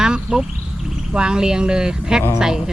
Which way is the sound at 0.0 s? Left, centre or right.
Centre.